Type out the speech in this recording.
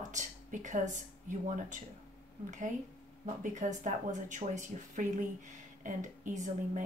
because you wanted to, okay? Not because that was a choice you freely and easily made.